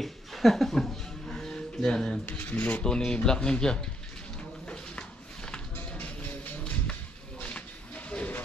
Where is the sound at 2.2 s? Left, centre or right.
Left.